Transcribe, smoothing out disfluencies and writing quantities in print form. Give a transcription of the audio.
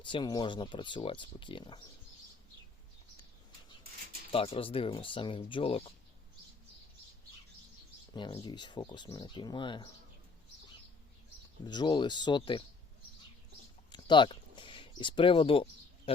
Цим можна працювати спокійно. Так, роздивимось самих бджолок. Я надіюсь, фокус мене піймає. Бджоли, соти. Так, і з приводу.